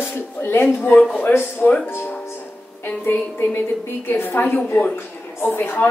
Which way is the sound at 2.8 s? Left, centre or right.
Left.